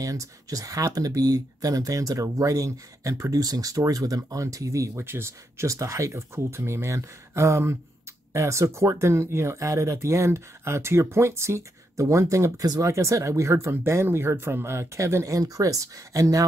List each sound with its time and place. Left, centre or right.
0.0 s speech: right
4.9 s speech: right
5.7 s speech: right
12.8 s speech: right